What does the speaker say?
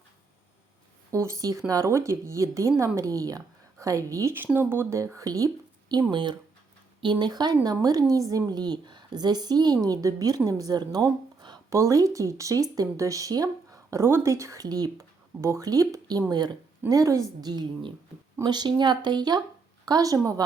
У всіх народів єдина мрія, хай вічно буде хліб і мир. І нехай на мирній землі, засіяній добірним зерном, политій чистим дощем, родить хліб, бо хліб і мир нероздільні. Мишенята і я кажемо вам.